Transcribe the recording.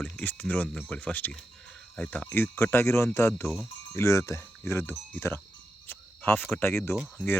ಇಷ್ಟು ತಿಂದರು ಅಂತ ಅಂದ್ಕೊಳ್ಳಿ ಫಸ್ಟಿಗೆ, ಆಯಿತಾ? ಇದು ಕಟ್ಟಾಗಿರುವಂಥದ್ದು ಇಲ್ಲಿರುತ್ತೆ, ಇದರದ್ದು ಈ ಥರ ಹಾಫ್ ಕಟ್ಟಾಗಿದ್ದು ಹಾಗೆ.